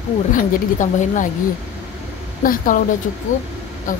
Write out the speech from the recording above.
Kurang, jadi ditambahin lagi. Nah, kalau udah cukup,